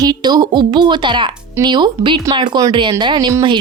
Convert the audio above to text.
ಹಿಟ್ಟು ಉಬ್ಬುವ ಥರ ನೀವು ಬೀಟ್ ಮಾಡ್ಕೊಂಡ್ರಿ ಅಂದ್ರೆ ನಿಮ್ಮ.